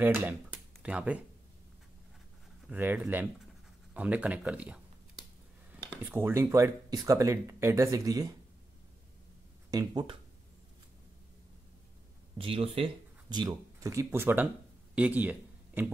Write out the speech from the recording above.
Red lamp, तो यहाँ पे रेड लैंप हमने कनेक्ट कर दिया। इसको होल्डिंग प्रोवाइड, इसका पहले एड्रेस लिख दीजिए, इनपुट 0 से 0, क्योंकि पुश बटन एक ही है।